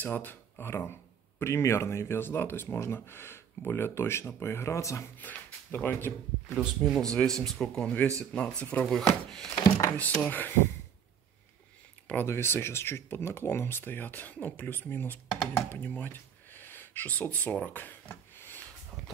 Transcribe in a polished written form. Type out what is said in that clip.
Грамм. Примерный вес, да, то есть можно более точно поиграться. Давайте плюс-минус взвесим, сколько он весит на цифровых весах. Правда, весы сейчас чуть под наклоном стоят, но плюс-минус будем понимать. 640.